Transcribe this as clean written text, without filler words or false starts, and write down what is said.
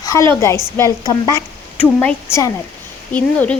Hello guys, welcome back to my channel. ഇന്നൊരു